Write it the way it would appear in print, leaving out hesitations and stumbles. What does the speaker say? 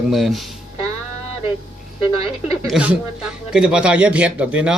หมื่น ค่ะได้น้อยๆ ได้ 20,000 30,000 ก็จะบ่เท่ายายเพชรดอกติเนาะ